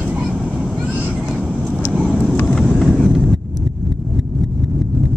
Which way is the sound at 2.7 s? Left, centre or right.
Centre.